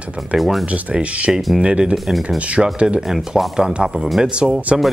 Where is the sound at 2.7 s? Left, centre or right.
Right.